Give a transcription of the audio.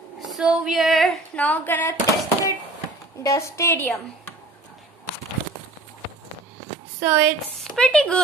So we are now gonna test it in the stadium. So it's pretty good.